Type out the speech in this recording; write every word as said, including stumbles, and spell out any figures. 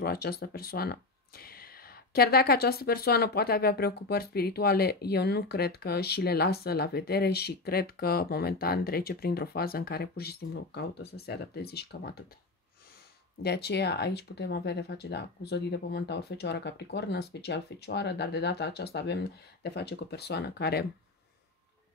Această persoană. Chiar dacă această persoană poate avea preocupări spirituale, eu nu cred că și le lasă la vedere și cred că momentan trece printr-o fază în care pur și simplu caută să se adapteze și cam atât. De aceea aici putem avea de face, da, cu zodii de pământ, taur, fecioară, capricorn, în special fecioară, dar de data aceasta avem de face cu o persoană care